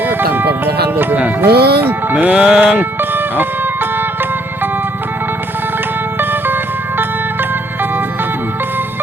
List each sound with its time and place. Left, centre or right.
0.1 s music: right
2.1 s music: centre
6.1 s music: right